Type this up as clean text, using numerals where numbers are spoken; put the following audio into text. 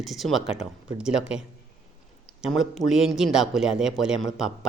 സൂക്ഷിച്ചും വെക്കട്ടോ ഫ്രിഡ്ജിലൊക്കെ. നമ്മൾ പുളിയിഞ്ചി ഉണ്ടാക്കൂലേ, അതേപോലെ നമ്മൾ പപ്പായ.